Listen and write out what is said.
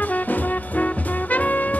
(no speech)